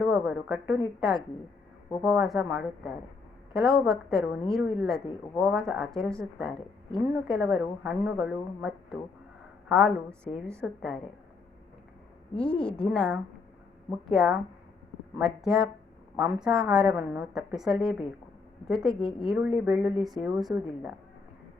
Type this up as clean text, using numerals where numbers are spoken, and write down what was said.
ಮಾಡುವವರು ಕಟ್ಟುನಿಟ್ಟಾಗಿ ಉಪವಾಸ ಮಾಡುತ್ತಾರೆ. ಕೆಲವು ಭಕ್ತರು ನೀರು ಇಲ್ಲದೆ ಉಪವಾಸ ಆಚರಿಸುತ್ತಾರೆ. ಇನ್ನು ಕೆಲವರು ಹಣ್ಣುಗಳು ಮತ್ತು ಹಾಲು ಸೇವಿಸುತ್ತಾರೆ. ಈ ದಿನ ಮುಖ್ಯ ಮದ್ಯ ಮಾಂಸಾಹಾರವನ್ನು ತಪ್ಪಿಸಲೇಬೇಕು. ಜೊತೆಗೆ ಈರುಳ್ಳಿ ಬೆಳ್ಳುಳ್ಳಿ ಸೇವಿಸುವುದಿಲ್ಲ.